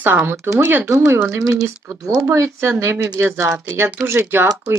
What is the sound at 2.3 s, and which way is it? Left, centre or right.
Speech, right.